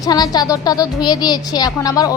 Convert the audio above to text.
বিছানার চাদরটা তো ধুয়ে দিয়েছি, এখন আবার।